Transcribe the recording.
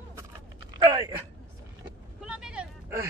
Ay.